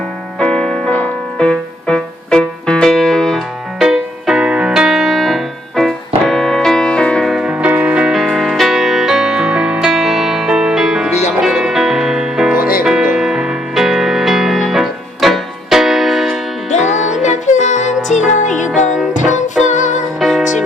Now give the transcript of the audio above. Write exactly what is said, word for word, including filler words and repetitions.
มีย้ำมาด้วยนะ ตัวเอก ดาวนับล้านที่ลอยอยู่บนท้องฟ้า จะ